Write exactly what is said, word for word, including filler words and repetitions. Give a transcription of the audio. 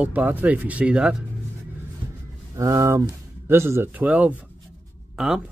Battery, if you see that. Um, this is a twelve amp.